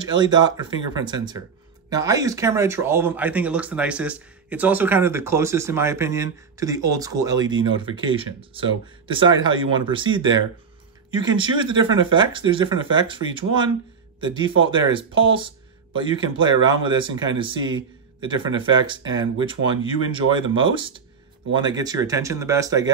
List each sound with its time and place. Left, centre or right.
0.0 s speech: centre